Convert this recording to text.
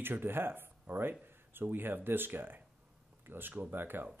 To have. All right, so we have this guy. Let's go back out.